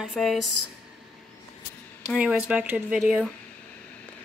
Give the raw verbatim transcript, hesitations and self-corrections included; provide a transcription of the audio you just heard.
My face. Anyways, back to the video.